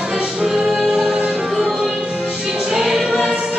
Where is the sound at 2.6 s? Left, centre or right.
Centre.